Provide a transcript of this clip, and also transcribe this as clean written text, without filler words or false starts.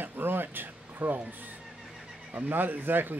Roensch cross. I'm not exactly